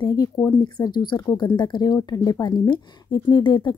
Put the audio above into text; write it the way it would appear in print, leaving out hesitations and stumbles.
हैं कि कौन मिक्सर जूसर को गंदा करे और ठंडे पानी में इतनी देर तक।